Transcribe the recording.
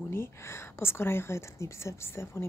Parce que راهي غايضتني بزاف بزاف.